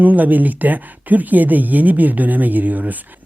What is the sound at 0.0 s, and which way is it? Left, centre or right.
Speech, right.